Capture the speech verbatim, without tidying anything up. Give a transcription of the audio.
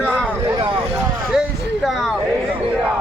Jai Sriram.